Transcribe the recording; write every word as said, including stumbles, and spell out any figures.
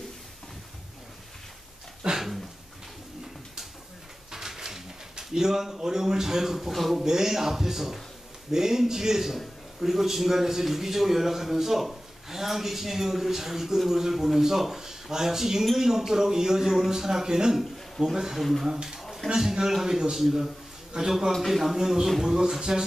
이러한 어려움을 잘 극복하고 맨 앞에서, 맨 뒤에서, 그리고 중간에서 유기적으로 연락하면서 다양한 계층의 회원들을 잘 이끄는 것을 보면서 아, 역시 육 년이 넘도록 이어져 오는 산악회는 뭔가 다르구나 하는 생각을 하게 되었습니다. 가족과 함께 남녀노소 모두가 같이 할 수